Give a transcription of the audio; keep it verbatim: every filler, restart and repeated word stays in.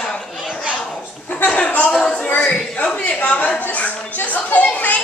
Baba looks worried. Open it, Baba. Just, just pull things.